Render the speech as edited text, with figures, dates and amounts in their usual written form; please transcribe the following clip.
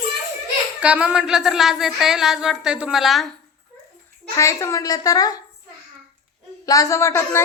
कामा म्हटलं तर लाज येत आहे, लाज वाटतंय तुम्हाला. खायचं म्हटलं तर लाज वाटत नाही.